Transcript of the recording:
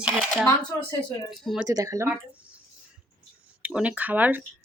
একটা মাংস শেষ হয়ে গেছে। হয়তো দেখালাম অনেক খাবার।